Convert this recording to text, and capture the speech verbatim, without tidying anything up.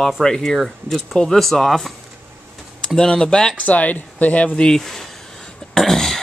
Off right here. Just pull this off. And then on the back side, they have the